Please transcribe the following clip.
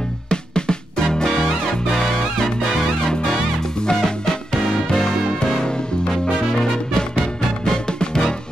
(no speech)